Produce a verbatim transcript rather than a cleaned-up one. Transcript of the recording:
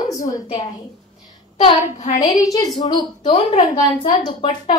झुलते आहे. तर घाणेरीचे झुडूप दोन रंगांचा दुपट्टा.